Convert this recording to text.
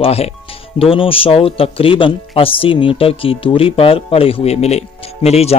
है। दोनों शव तकरीबन 80 मीटर की दूरी पर पड़े हुए मिले। मिली।